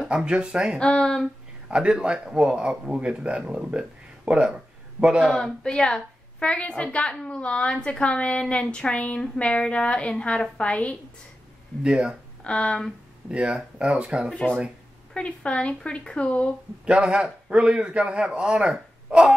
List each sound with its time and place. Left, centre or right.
0.1 s a man's voice: centre
0.7 s speech: centre
1.7 s a man's voice: centre
5.3 s a woman's voice: centre
11.8 s a man's voice: centre
12.4 s speech: centre
13.3 s speech: centre
15.1 s a woman's voice: centre
16.8 s a man's voice: centre